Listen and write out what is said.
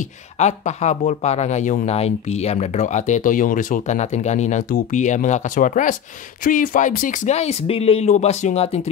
At pahabol para ngayong 9 PM na draw. At ito yung resulta natin kaninang 2 PM mga kaswertres. 356 guys, delay lumabas yung ating